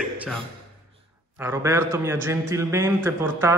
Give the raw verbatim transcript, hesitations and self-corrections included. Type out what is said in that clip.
Ciao. A Roberto mi ha gentilmente portato.